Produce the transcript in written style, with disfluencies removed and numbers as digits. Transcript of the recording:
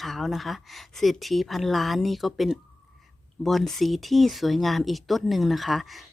ขาวนะคะ เศรษฐีพันล้านนี่ก็เป็น บอนสีที่สวยงามอีกต้นหนึ่งนะคะ